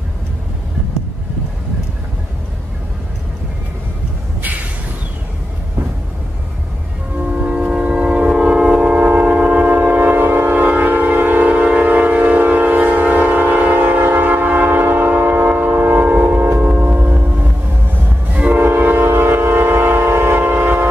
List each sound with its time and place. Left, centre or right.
7.3 s train: centre
16.6 s music: right
18.3 s train: right
18.6 s train: right